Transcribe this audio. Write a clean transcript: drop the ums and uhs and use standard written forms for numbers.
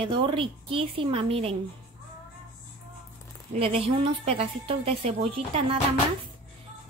Quedó riquísima, miren. Le dejé unos pedacitos de cebollita nada más.